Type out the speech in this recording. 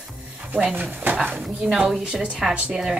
When you know you should attach the other